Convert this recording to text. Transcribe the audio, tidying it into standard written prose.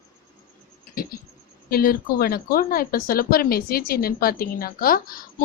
எல்லோருக்கும் வணக்கம். நான் இப்போ சொல்ல போகிற மெசேஜ் என்னென்னு பார்த்தீங்கன்னாக்கா,